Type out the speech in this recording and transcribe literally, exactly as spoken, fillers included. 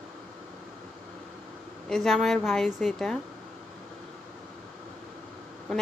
এই জামাইয়ের ভাই হচ্ছে এটা। মানে।